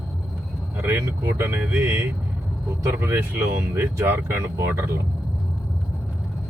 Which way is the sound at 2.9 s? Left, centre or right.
Right.